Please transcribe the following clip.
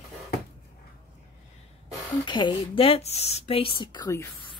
Okay, that's basically